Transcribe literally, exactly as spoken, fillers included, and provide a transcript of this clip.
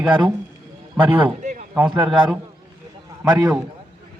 గారు మరియు కౌన్సిలర్ గారు మరియు.